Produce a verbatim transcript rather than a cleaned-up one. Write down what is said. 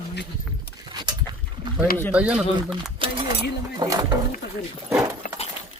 ताई, या ना तुम्ही पण. हिला माहिती आहे, तो नव्हता घरी.